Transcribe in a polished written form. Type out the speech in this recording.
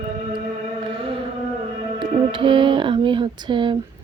উঠে আমি হচ্ছে।